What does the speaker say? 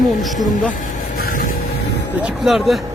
Olmuş durumda. Ekipler de.